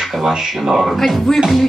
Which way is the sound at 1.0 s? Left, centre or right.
Centre.